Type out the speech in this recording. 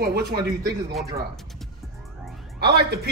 Which one do you think is gonna drop? I like the